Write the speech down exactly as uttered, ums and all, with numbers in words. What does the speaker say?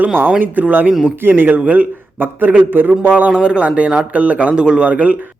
ஆவணி திருவிழாவின் முக்கிய நிகழ்வுகள். பக்தர்கள் பெரும்பாலானவர்கள் அன்றைய நாட்களில் கலந்து கொள்வார்கள்.